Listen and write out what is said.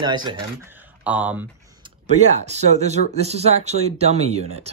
Nice of him. But yeah, so this is actually a dummy unit.